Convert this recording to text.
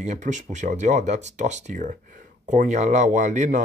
Gen plis pousyè. Ou di, "Oh, that's dustier." Kounye a la, ou ale nan.